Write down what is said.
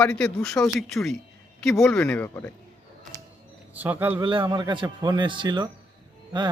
বাড়িতে দুঃসাহসিক চুরি, কি বলবেন এ ব্যাপারে? সকালবেলায় আমার কাছে ফোন এসেছিল। হ্যাঁ।